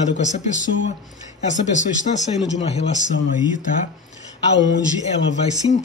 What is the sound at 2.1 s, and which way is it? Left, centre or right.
Speech, left.